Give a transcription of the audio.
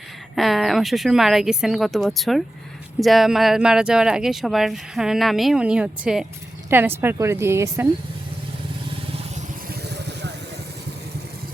আমার শ্বশুর মারা গেছেন গত বছর। যা মারা যাওয়ার আগে সবার নামে উনি হচ্ছে ট্রান্সফার করে দিয়ে গেছেন।